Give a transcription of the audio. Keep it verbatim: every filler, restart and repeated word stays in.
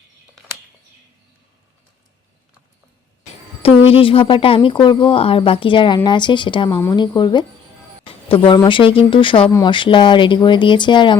তো ইলিশ ভাপাটা আমি করব, আর বাকি যা রান্না আছে সেটা মামনি করবে। তো বরমশাই কিন্তু সব মশলা রেডি করে দিয়েছে আর।